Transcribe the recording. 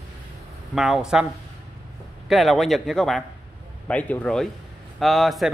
Màu xanh. Cái này là quay Nhật nha các bạn. 7,5 triệu. Xe.